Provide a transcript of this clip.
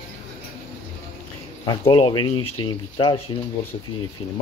Acolo au venit niște invitați și nu vor să fie filmați.